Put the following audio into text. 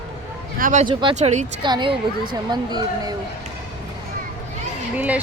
આ બાજુ પાછળ હિંચકા ને એવું બધું છે, મંદિર ને એવું. બિલેશ.